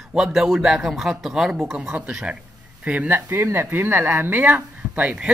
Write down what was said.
وابدا أقول بقى كم خط غرب وكم خط شرق. فهمنا الأهمية؟ طيب.